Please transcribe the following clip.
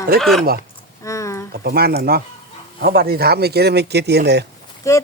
ได้คืนบ่ ก็ประมาณนั้นเนาะเอาบัดนี้ถามไม่เก๋ได้ไม่เก๋เตียงเลย เก